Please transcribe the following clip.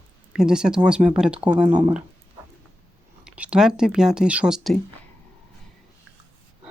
58 порядковий номер. Четвертий, п'ятий, шостий.